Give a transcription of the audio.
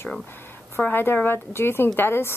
For Hyderabad, do you think that is